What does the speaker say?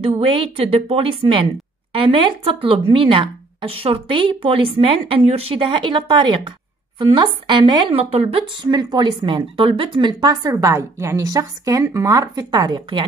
The way to the policeman. أمال تطلب من الشرطي policeman أن يرشدها إلى الطريق. في النص أمال ما طلبتش من ال policeman، طلبت من ال passer-by، يعني شخص كان مار في الطريق. يعني.